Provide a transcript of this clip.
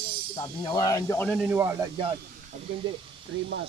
Sabi niya, "Wala, hindi ako naniniwala dyan." Sabi ko, hindi, 3 months.